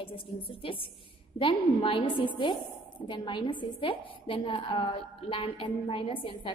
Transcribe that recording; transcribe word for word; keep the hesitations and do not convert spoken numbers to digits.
I just used this. Then minus is there, then minus is there, then uh, uh, n minus n.